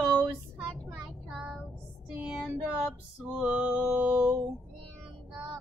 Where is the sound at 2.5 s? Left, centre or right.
Right.